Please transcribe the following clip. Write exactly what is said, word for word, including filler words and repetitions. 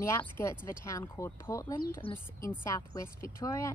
The outskirts of a town called Portland in, the, in southwest Victoria.